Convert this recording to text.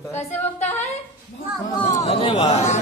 कैसे भौंकता है? अरे वाह।